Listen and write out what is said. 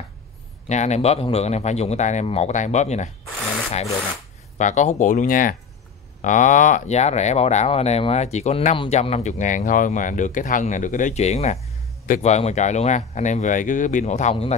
Nha, anh em bóp không được, anh em phải dùng cái tay anh em, một cái tay bóp như nè, anh em mới xài được nè. Và có hút bụi luôn nha. Đó, giá rẻ bảo đảm anh em chỉ có 550 ngàn thôi mà được cái thân nè, được cái đế chuyển nè, tuyệt vời mà trời luôn ha. Anh em về cứ pin phổ thông chúng ta.